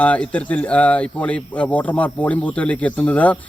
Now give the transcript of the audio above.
ഇത്തരത്തിൽ ഇപ്പോൾ ഈ വോട്ടർമാർ പോളിംഗ് ബൂത്തുകളിലേക്ക് എത്തുന്നത്.